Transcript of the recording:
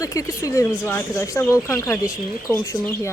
Kökü suylarımız var arkadaşlar. Volkan kardeşimin, komşumun.